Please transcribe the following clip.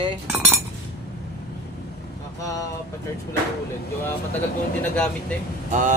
Kaka-pa-charge ko lang ulit. Gawa matagal ko hindi nagamit eh. Ah.